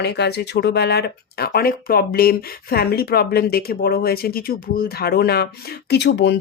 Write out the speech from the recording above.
অনেক আছে, ছোটোবেলার অনেক problem, family problem দেখে বড় হয়েছেন, কিছু ভুল ধারণা, কিছু বন্ধু।